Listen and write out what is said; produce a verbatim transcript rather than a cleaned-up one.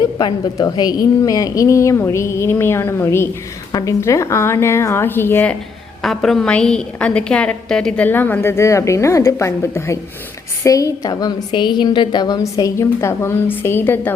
பண்பு தொகை. இன்மை, இனிய மொழி, இனிமையான மொழி அப்படின்ற ஆன, ஆகிய, அப்புறம் மை, அந்த கேரக்டர் இதெல்லாம் வந்தது அப்படின்னா அது பண்பு தொகை. செய் தவம், செய்கின்ற தவம், செய்யும் தவம், செய்த தவம்.